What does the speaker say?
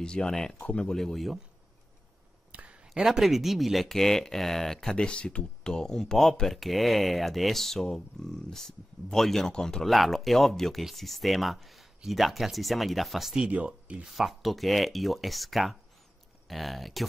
Visione come volevo io. Era prevedibile che cadesse tutto, un po' perché adesso vogliono controllarlo. È ovvio che al sistema gli dà fastidio il fatto che io esca, che io